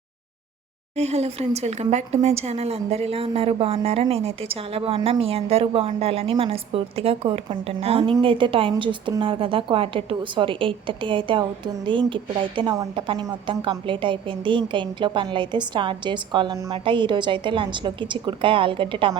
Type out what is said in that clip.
Hello friends, welcome back to my channel. అందరు ఎలా ఉన్నారు? బాగున్నారా? నేనైతే చాలా బాగున్నా. మీ అందరూ బాగుండాలని మనస్ఫూర్తిగా కోరుకుంటున్నా. మార్నింగ్ అయితే టైం చూస్తున్నారు కదా, 7:45, సారీ 8:30 అయితే అవుతుంది. ఇంక ఇప్పుడైతే నా వంట పని మొత్తం కంప్లీట్ అయిపోయింది. ఇంకా ఇంట్లో పనులు అయితే స్టార్ట్ చేసుకోవాలన్నమాట. ఈరోజు అయితే లంచ్లోకి చిక్కుడుకాయ, ఆలుగడ్డ, టమాటా.